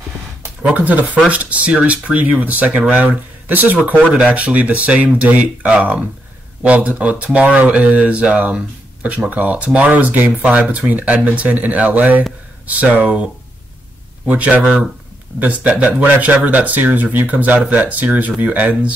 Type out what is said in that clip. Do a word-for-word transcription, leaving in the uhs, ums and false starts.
Welcome to the first series preview of the second round. This is recorded actually the same date. Um, well, uh, tomorrow is, um, whatchamacallit? Tomorrow is game five between Edmonton and L A. So whichever this that, that whichever that series review comes out, if that series review ends.